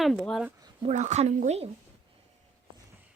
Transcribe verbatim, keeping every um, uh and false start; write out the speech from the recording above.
뭐라 뭐라 하는 거예요?